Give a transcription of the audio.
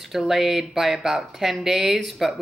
Delayed by about 10 days, but